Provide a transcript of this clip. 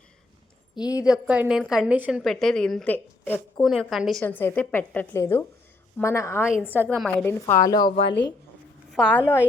ఇది ఒక్క నేను కండిషన్ పెట్టేది ఇంతే, ఎక్కువ నేను కండిషన్స్ అయితే పెట్టట్లేదు. మన ఆ ఇన్స్టాగ్రామ్ ఐడిని ఫాలో అవ్వాలి. ఫాలో.